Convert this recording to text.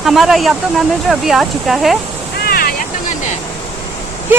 हमारा यातोंग आने जो अभी आ चुका है।